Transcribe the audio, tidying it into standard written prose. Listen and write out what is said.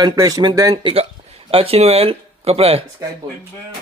Placement din. At si Noel, kapre. Skyball.